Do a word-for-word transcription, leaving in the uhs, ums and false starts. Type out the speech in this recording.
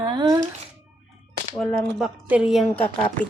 Walang bakteryang kakapit.